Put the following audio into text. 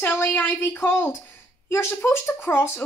Silly, Ivy called. You're supposed to cross.